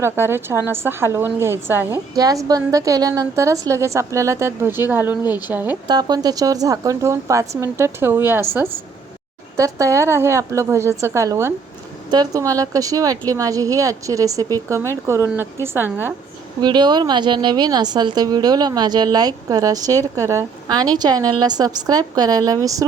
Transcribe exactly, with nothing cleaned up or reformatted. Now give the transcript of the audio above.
प्रकारे छान असं हलवून घ्यायचं आहे. गॅस बंद केल्यानंतरच लगेच आपल्याला त्यात भजी घालून घ्यायची आहे. तर आपण त्याच्यावर झाकण ठेवून पाच मिनटं ठेवूया असंच. तर तयार आहे आपलं भजीचं कालवण. तर तुम्हाला कशी वाटली माझी ही आजची रेसिपी कमेंट करून नक्की सांगा. व्हिडिओवर माझ्या नवीन असाल तर व्हिडिओला माझ्या लाईक करा, शेअर करा आणि चॅनलला सबस्क्राईब करायला विसरू.